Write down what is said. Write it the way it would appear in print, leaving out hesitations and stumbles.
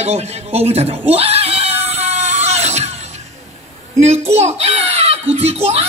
Nws quaj, kuv txiv quaj.